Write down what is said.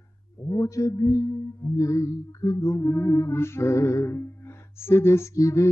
O, ce bine-i când o ușă se deschide.